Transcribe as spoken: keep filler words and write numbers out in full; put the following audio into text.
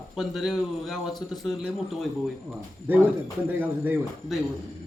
पंधरे गावाचं तसं लय मोठं वैभव आहे. वा. दैवत, पंधरे गावचं दैवत. दैवत.